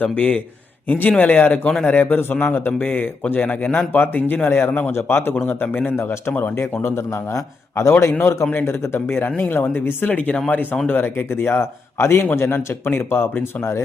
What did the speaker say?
தம்பி. இன்ஜின் வேலையாக இருக்கும்னு நிறைய பேர் சொன்னாங்க தம்பி. கொஞ்சம் எனக்கு என்னன்னு பார்த்து இன்ஜின் வேலையாக இருந்தால் கொஞ்சம் பார்த்து கொடுங்க தம்பின்னு இந்த கஸ்டமர் வண்டியை கொண்டு வந்திருந்தாங்க. அதோட இன்னொரு கம்ப்ளைண்ட் இருக்குது தம்பி, ரன்னிங்கில் வந்து விசில் அடிக்கிற மாதிரி சவுண்டு வேறு கேட்குதியா, அதையும் கொஞ்சம் என்னன்னு செக் பண்ணியிருப்பா அப்படின்னு சொன்னார்.